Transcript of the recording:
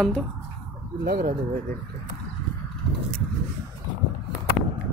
तो लग रहा दुबई देख के।